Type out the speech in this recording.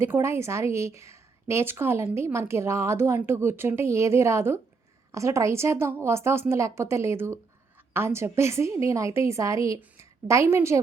ఇది కూడా ఈసారి నేర్చుకోవాలండి. మనకి రాదు అంటూ కూర్చుంటే ఏది రాదు. అసలు ట్రై చేద్దాం, వస్తే వస్తుంది లేకపోతే లేదు అని చెప్పేసి నేనైతే ఈసారి డైమండ్ షేప్.